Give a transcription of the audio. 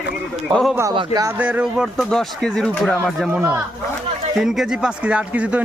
ও বাবা, কাদের উপর তো 10 কেজির উপরে আমার যেমন হয়, 3 KG 5 KG 8 KG তো।